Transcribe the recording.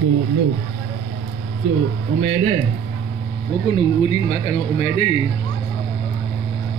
No. So omede wokunu wodi maka na omede ye.